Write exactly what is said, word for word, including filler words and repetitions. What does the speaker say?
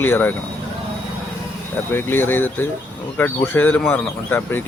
Clear ആക്കണം. Tap clear ചെയ്തിട്ട് cut Bush ചെയ്തിൽ മാറണം. ടാപ്പ്.